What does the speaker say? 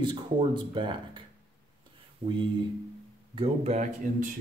These chords back, we go back into